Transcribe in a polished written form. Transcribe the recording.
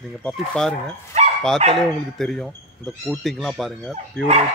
நீங்கள் பப்பி பாருங்கள், பார்த்தாலே உங்களுக்கு தெரியும். இந்த கோட்டிங்லாம் பாருங்கள், பியூர்.